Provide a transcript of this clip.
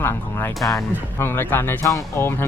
หลังของรายการในช่องโอมธ